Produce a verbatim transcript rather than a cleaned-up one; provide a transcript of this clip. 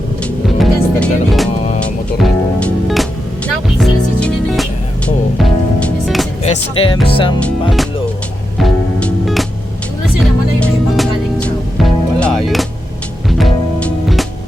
Ganda ng mga motor nito. Nakapunta sila si Ginny na yun. Oo. S M San Pablo. Yung Lucena, malayo na yung galing Chow. Malayo.